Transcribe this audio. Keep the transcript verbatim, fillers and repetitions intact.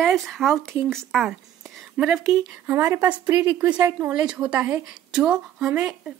How things are, मतलब कि हमारे पास pre requisite knowledge होता है जो हमें।